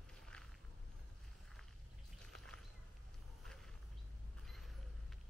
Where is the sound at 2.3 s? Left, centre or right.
Centre.